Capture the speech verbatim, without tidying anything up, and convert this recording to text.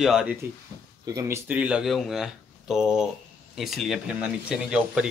आ रही थी क्योंकि मिस्त्री लगे हुए हैं, तो इसलिए फिर मैं नीचे नहीं गया, ऊपर ही।